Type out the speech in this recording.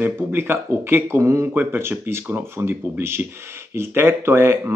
Pubblica o che comunque percepiscono fondi pubblici. Il tetto è